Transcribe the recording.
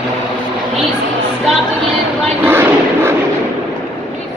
He's stopped again right now.